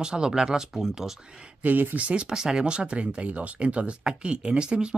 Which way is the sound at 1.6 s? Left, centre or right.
Right.